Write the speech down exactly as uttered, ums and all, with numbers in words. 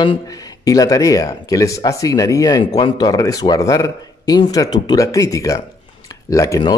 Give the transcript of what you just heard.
Y la tarea que les asignaría en cuanto a resguardar infraestructura crítica, la que no.